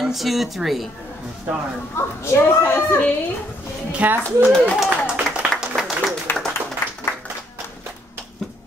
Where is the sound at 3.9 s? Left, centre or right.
Right.